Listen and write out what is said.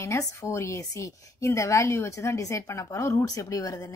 Minus 4ac. இந்த value வச்சு தான் டிசைட் பண்ண போகிறோம் ரூட்ஸ் எப்படி வருதுன்னு.